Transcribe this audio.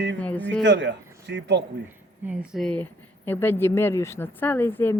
Niech żyje. Wiktoria, czyli pokój. Niech żyje. Niech będzie mir już na całej ziemi.